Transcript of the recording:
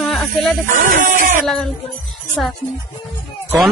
अकेला देखते हैं, चला साथ में। कौन?